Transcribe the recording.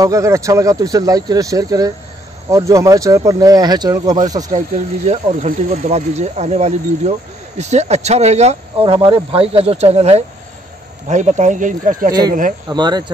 होगा। अगर अच्छा लगा तो इसे लाइक करें, शेयर करें और जो हमारे चैनल पर नए आए हैं चैनल को हमारे सब्सक्राइब कर लीजिए और घंटी को दबा दीजिए। आने वाली वीडियो इससे अच्छा रहेगा। और हमारे भाई का जो चैनल है, भाई बताएंगे इनका क्या चैनल है। हमारे।